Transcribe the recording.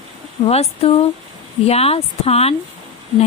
वस्तु या स्थान।